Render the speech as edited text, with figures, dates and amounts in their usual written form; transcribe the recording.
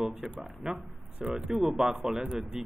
ဖြစ်ပါတယ်နော်ဆိုတော့သူ့ကိုဘာခေါ်လဲဆိုဒီ